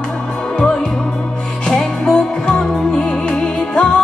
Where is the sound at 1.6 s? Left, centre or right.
Centre.